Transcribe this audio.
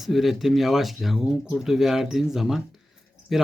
Üretim yavaş gider. Un kurdu verdiğin zaman.